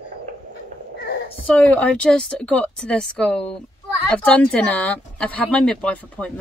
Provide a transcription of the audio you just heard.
So I've just got to the school. I've done dinner. I've had my midwife appointment.